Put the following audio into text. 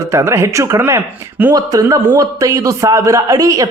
ಅಂದ್ರೆ ಹೆಚ್ಚು ಕಡಿಮೆ 30ರಿಂದ 35 ಸಾವಿರ ಅಡಿ.